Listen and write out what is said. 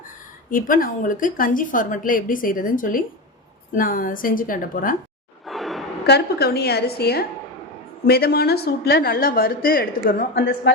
இப்போ நான் உங்களுக்கு கஞ்சி ஃபார்மேட்டில் எப்படி செய்கிறதுன்னு சொல்லி நான் செஞ்சு காட்ட போகிறேன். கருப்பு கவுனி அரிசியை மிதமான சூட்டில் நல்லா வறுத்து எடுத்துக்கணும். அந்த ஸ்மெல்.